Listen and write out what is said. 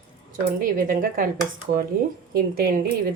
చూడండి, ఈ విధంగా కలిపేసుకోవాలి. ఇంతే అండి. ఈ విధంగా.